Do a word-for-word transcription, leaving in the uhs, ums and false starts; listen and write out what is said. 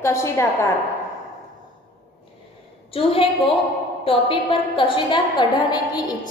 कशीदाकार। चूहे को टोपी पर कशीदा कढ़ाने की।